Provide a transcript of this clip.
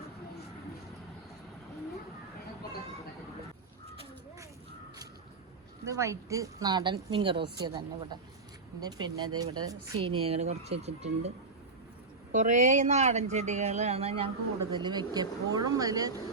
ഇത് വൈറ്റ് നാടൻ വിങ്കറോസിയ തന്നെ ഇവിടെ. പിന്നെ ഇത് ഇവിടെ സീനിയകൾ കുറച്ച് വെച്ചിട്ടുണ്ട്. കുറേ നാടൻ ചെടികളാണ് ഞാൻ കൂടുതൽ വെക്കുക. എപ്പോഴും അതിൽ.